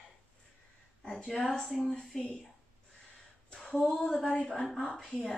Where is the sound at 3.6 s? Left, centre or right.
Left; by 5.3 s centre.